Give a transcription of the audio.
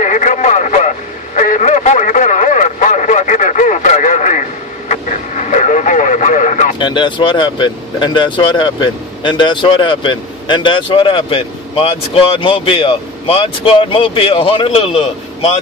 Here come Mod Squad. Hey, little boy, you better run. Mod Squad getting his clothes back, I see. Hey, little boy, blood. And that's what happened. And that's what happened. And that's what happened. And that's what happened. Mod Squad Mobile. Mod Squad Mobile, Honolulu. Mod